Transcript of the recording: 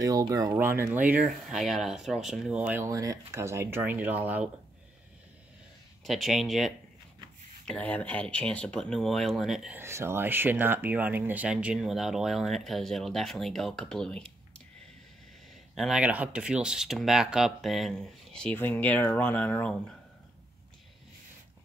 The old girl running later. I gotta throw some new oil in it because I drained it all out to change it, and I haven't had a chance to put new oil in it, so I should not be running this engine without oil in it because it'll definitely go kaplooey. And I gotta hook the fuel system back up and see if we can get her to run on her own.